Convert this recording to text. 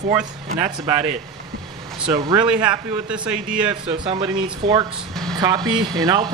Forth, and that's about it. So really happy with this idea. So if somebody needs forks, copy, and I'll